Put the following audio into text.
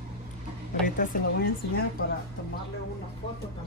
Ahorita se lo voy a enseñar para tomarle una foto también.